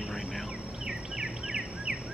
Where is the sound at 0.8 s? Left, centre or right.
Centre.